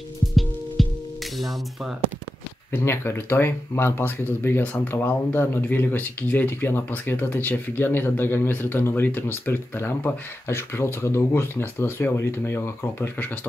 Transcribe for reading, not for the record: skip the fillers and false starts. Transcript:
Lempa. Bet nieko, rytoj man paskaitos baigės 2 valandą, nuo 12 iki 2 tik viena paskaita, tai čia afigienai, tada galimės rytoj nuvaryti ir nusipirkti tą lempą. Aišku, priklauso, kada Augustui, nes tada su juo varytume jo Akropolį ar kažkas.